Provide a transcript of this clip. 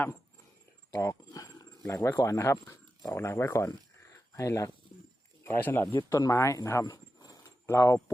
ตอก หลักไว้ก่อนนะครับ ตอกหลักไว้ก่อน ให้หลัก ไว้สำหรับยึดต้นไม้นะครับ เรา